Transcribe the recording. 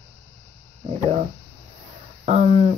There you go.